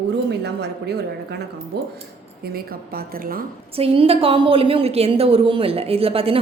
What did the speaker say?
உருவம் இல்லாமல் வரக்கூடிய ஒரு அழகான காம்போ. இதுவுமே பார்த்துடலாம். ஸோ இந்த காம்போலையுமே உங்களுக்கு எந்த உருவமும் இல்லை. இதில் பார்த்தீங்கன்னா.